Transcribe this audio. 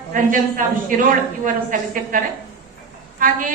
ರಂಜನ್ ಸಾಬ್ ಶಿರೋಳ್ ಇವರು ಸಲ್ಲಿಸಿರ್ತಾರೆ. ಹಾಗೆ.